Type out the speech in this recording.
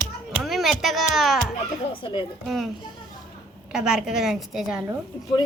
Mummy మెత్తగా. మెత్తగా వస్తలేదు. ఇట్లా బరకగా దంచితే చాలు. ఇప్పుడు.